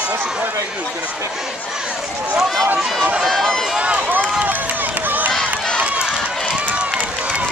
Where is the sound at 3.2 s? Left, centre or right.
Centre.